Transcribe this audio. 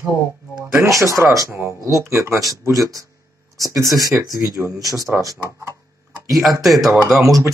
Лопнула. Да ничего страшного. Лопнет, значит, будет спецэффект видео. Ничего страшного. И от этого, да, может быть,